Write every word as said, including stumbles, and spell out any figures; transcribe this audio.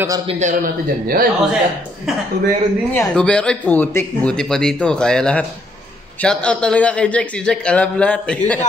Yung karpintero natin dyan. Yan. Ako, sir. Tubero din yan. Tubero, ay putik. Buti pa dito. Kaya lahat. Shout out talaga kay Jack. Si Jack alam lahat eh. Yun nga.